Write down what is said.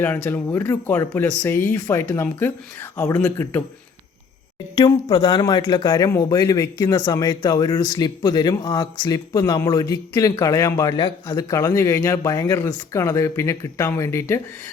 ആണെച്ചാലും ഒരു കുഴപ്പമില്ല, സേഫായിട്ട് നമുക്ക് അവിടുന്ന് കിട്ടും. ഏറ്റവും പ്രധാനമായിട്ടുള്ള കാര്യം, മൊബൈൽ വെക്കുന്ന സമയത്ത് അവരൊരു സ്ലിപ്പ് തരും. ആ സ്ലിപ്പ് നമ്മൾ ഒരിക്കലും കളയാൻ പാടില്ല. അത് കളഞ്ഞു കഴിഞ്ഞാൽ ഭയങ്കര റിസ്ക്കാണത് പിന്നെ കിട്ടാൻ വേണ്ടിയിട്ട്.